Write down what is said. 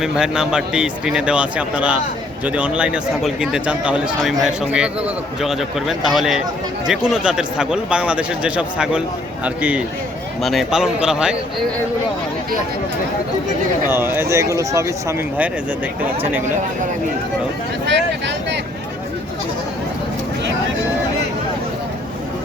শামীম ভাইয়ের নাম্বারটি স্ক্রিনে দেওয়া আছে, আপনারা যদি অনলাইনে ছাগল কিনতে চান তাহলে শামীম ভাইয়ের সঙ্গে যোগাযোগ করবেন। তাহলে যে কোনো জাতের ছাগল, বাংলাদেশের যেসব ছাগল আর কি মানে পালন করা হয়, এই যে এগুলো সবই শামীম ভাইয়ের, এই যে দেখতে পাচ্ছেন এগুলো।